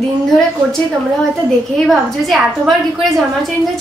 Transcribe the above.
দিন ধরে করছি, তোমরা হয়তো দেখেই ভাবছো যে এতবার কি করে জামা চেঞ্জ হচ্ছে।